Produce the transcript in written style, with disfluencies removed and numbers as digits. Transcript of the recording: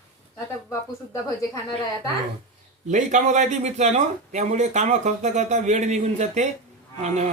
आता बापू सुद्धा भजे खाणार आहे आता. हो. लई कामं राहते मित्रांनो, त्यामुळे कामं करता करता वेळ निघून जाते आणि.